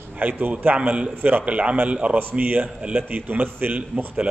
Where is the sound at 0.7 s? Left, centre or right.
Right.